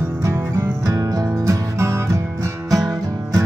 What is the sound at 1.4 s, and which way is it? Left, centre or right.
Music, right.